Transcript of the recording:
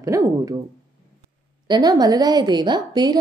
ಊರು. ನನ ಮಲರಾಯ ದೇವ.